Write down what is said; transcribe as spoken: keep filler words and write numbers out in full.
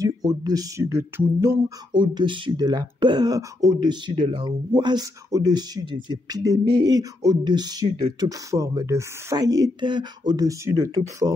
Au-dessus de tout nom, au-dessus de la peur, au-dessus de l'angoisse, au-dessus des épidémies, au-dessus de toute forme de faillite, au-dessus de toute forme.